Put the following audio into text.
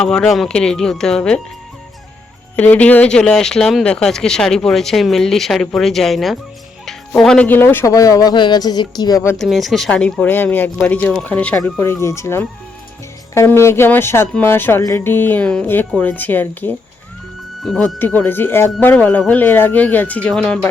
আবারও আমাকে রেডি হতে হবে। রেডি হয়ে চলে আসলাম। দেখো আজকে শাড়ি পরেছি, আমি মেনলি শাড়ি পরে যাই না। ওখানে গেলেও সবাই অবাক হয়ে গেছে যে কী ব্যাপার তুমি আজকে শাড়ি পরে। আমি একবারই যে ওখানে শাড়ি পরে গিয়েছিলাম, কারণ মেয়েকে আমার 7 মাস অলরেডি করেছি আর কি, ভর্তি করেছি। একবার বলা ভুল, এর আগে গেছি যখন আমার।